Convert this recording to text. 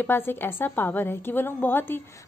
पास एक ऐसा पावर है कि वो लोग बहुत ही।